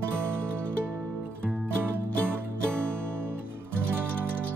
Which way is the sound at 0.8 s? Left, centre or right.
Right.